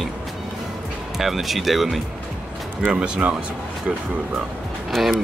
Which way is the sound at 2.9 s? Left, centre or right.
Right.